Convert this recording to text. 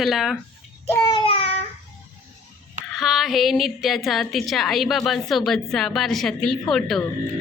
चला. हा आहे नित्याचा तिच्या आईबाबांसोबतचा बारशातील फोटो.